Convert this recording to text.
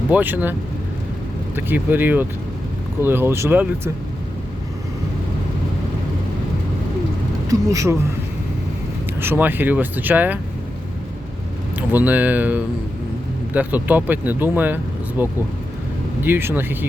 Обочини. Такий період, коли голошеледиться. Тому що шумахерів вистачає. Вони дехто топить, не думає, збоку дівчина.